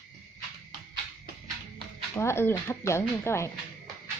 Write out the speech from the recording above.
Quá ư là hấp dẫn luôn các bạn.